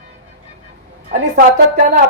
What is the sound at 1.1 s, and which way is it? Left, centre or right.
Speech, right.